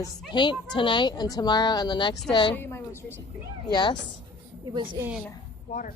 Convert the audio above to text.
Paint tonight and tomorrow and the next day. Can I show you my most recent paint? Yes. It was in water.